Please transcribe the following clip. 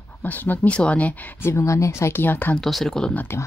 まあ、その味噌はね、自分がね、最近は担当することになってます。